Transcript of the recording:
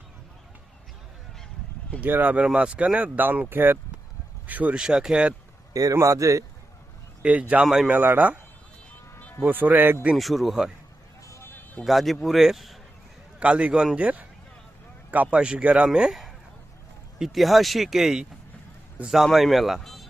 গ্রামের মাঝখানে ধান ক্ষেত, সরিষা ক্ষেত, এর মাঝে এই জামাই মেলাটা বছরে একদিন শুরু হয়। গাজীপুরের কালীগঞ্জের কাপাস গ্রামে ঐতিহাসিক এই জামাই মেলা।